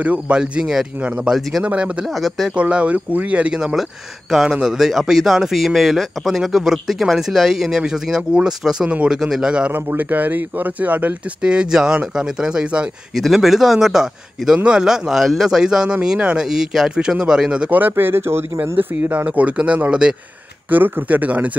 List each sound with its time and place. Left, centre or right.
0.3 s a man's voice: centre
2.0 s speech: centre
2.5 s speech: right
3.5 s a man's voice: centre
9.7 s speech: right
11.4 s a man's voice: centre
13.1 s a man's voice: centre
16.4 s a man's voice: centre
17.6 s speech: right
19.2 s a man's voice: right
20.7 s speech: right